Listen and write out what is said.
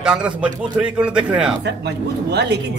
कांग्रेस मजबूत रही क्यों नहीं देख रहे हैं आप? सर मजबूत हुआ, लेकिन।